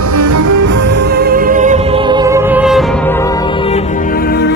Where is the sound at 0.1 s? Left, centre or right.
Right.